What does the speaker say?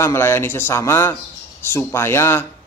Melayani sesama supaya